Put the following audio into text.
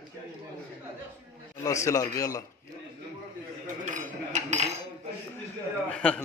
يلا السي العربي يلا.